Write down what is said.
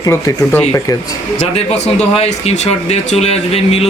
লতি total package. যাদের পছন্দ হয় স্ক্রিনশট দিয়ে চলে আসবেন। মিলু।